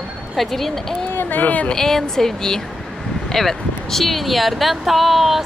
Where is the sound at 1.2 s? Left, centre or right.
Left.